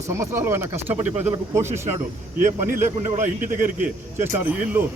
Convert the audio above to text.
సంవత్సరాలు ఆయన కష్టపడి ప్రజలకు పోషించినాడు. ఏ పని లేకుండా కూడా ఇంటి దగ్గరికి చేసినారు. వీళ్ళు.